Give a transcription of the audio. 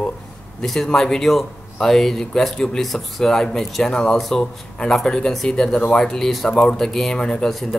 This is my video. I request you please subscribe my channel also. And after you can see that the whitelist about the game, and you can see the